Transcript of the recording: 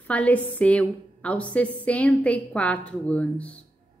Faleceu aos 64 anos.